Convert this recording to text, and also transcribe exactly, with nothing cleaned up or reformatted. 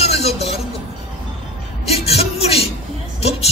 떨어져 나가는 겁니다. 이 큰 물이.